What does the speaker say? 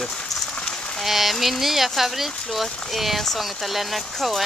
Min nya favoritlåt är en sång av Leonard Cohen.